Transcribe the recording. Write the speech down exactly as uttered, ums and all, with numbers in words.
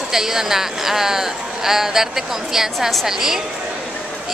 Te ayudan a, a, a darte confianza a salir.